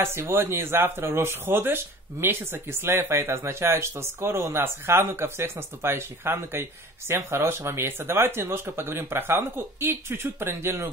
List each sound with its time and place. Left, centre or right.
0.0 s speech: right